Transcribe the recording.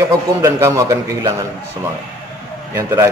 Hukum dan kamu akan kehilangan semangat. Yang terakhir.